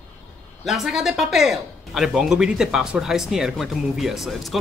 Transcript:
La Casa de Papel. আরে বঙ্গবিডিতে password highest নিয়ে এরকম একটা মুভি আছে, it's called.